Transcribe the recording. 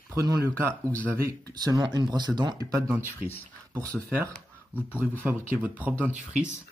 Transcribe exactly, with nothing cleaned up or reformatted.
Prenons le cas où vous avez seulement une brosse à dents et pas de dentifrice. Pour ce faire, vous pourrez vous fabriquer votre propre dentifrice.